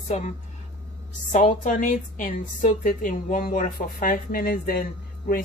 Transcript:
Some salt on it and soaked it in warm water for 5 minutes, then rinse.